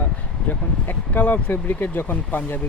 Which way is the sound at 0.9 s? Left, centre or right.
Left.